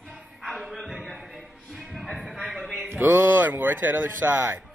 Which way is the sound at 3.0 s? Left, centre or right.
Right.